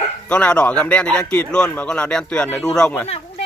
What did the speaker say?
Con nào đỏ gầm đen thì đen kịt luôn, mà con nào đen tuyền này đu rông này.